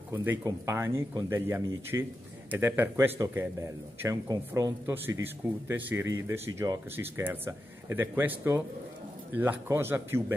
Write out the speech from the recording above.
Con dei compagni, con degli amici, ed è per questo che è bello. C'è un confronto, si discute, si ride, si gioca, si scherza, ed è questo la cosa più bella.